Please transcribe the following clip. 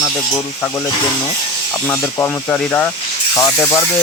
আপনাদের গরু ছাগলের জন্য আপনাদের কর্মচারীরা খাওয়াতে পারবে।